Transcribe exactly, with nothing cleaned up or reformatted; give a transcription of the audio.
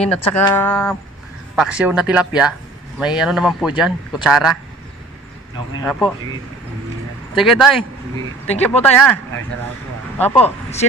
At saka paksiw na tilapia. May ano naman po dyan, kutsara. Okay. Apo. Sige. Sige tay. Sige. Thank you po tay ha. Ay, salamat po. Ah. Opo.